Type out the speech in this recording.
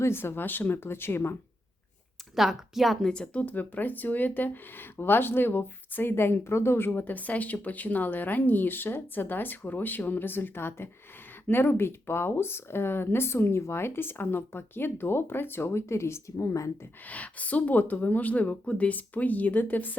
За вашими плечима. Так, п'ятниця, тут ви працюєте. Важливо в цей день продовжувати все, що починали раніше, це дасть хороші вам результати. Не робіть пауз, не сумнівайтесь, а навпаки, допрацьовуйте різні моменти. В суботу ви, можливо, кудись поїдете, все.